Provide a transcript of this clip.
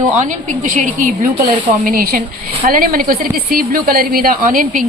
Onion pink shade కి blue colour combination. అలానే మనకి వచ్చరికి sea blue colour మీద ఆనియన్ పింక్.